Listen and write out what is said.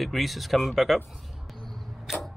The grease is coming back up.